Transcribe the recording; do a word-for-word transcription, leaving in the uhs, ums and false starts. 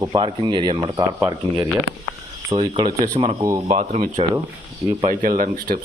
Parking area అనమాట, car parking area. So ఇక్కడ వచ్చేసి మనకు బాత్రూమ్ ఇచ్చాడు. ఇవి పైకి వెళ్ళడానికి స్టెప్స్.